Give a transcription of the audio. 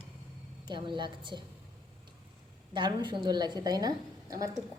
কেমন লাগছে? দারুণ সুন্দর লাগছে, তাই না? আমার তো।